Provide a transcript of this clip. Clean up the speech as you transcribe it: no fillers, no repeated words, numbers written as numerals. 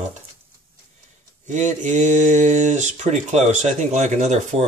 It is pretty close. I think like another 4 or